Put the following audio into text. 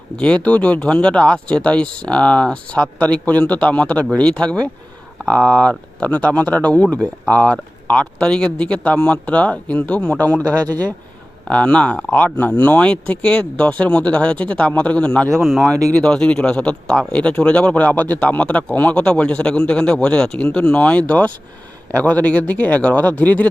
যেহেতু ঝঞ্ঝাটা আসছে, তাই 7 তারিখ পর্যন্ত তাপমাত্রা বেড়েই থাকবে, আর তারপরে তাপমাত্রাটা উঠবে। আর 8 তারিখের দিকে তাপমাত্রা কিন্তু মোটামুটি দেখা যাচ্ছে যে, না 8 না, 9 থেকে 10-এর মধ্যে দেখা যাচ্ছে যে তাপমাত্রা কিন্তু না, দেখুন 9 ডিগ্রি 10 ডিগ্রি চলে আসে, অর্থাৎ এটা চলে যাওয়ার পরে আবার যে তাপমাত্রা কমার কথা বলছে সেটা কিন্তু এখান থেকে বোঝা যাচ্ছে। কিন্তু 9, 10, 11 তারিখের দিকে 11, অর্থাৎ ধীরে ধীরে।